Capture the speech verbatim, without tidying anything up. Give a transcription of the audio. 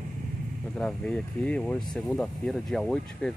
Eu gravei aqui hoje, segunda-feira, dia oito de fevereiro.